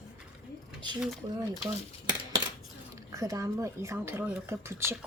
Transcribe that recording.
지우고요. 이건 그 다음은 이 상태로 이렇게 붙일